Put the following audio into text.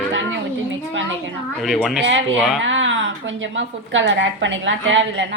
தண்ணி ஊற்றி மிக்ஸ் பண்ணிக்கணும். எப்படி 1:2? தேவையானா கொஞ்சமாக food colour add பண்ணிக்கலாம், தேவையில்லைன்னா.